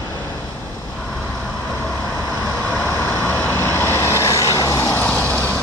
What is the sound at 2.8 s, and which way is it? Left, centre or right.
Vehicle, left.